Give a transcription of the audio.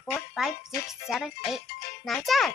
4, 5, 6, 7, 8, 9, 10.